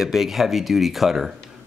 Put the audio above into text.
A big heavy duty cutter.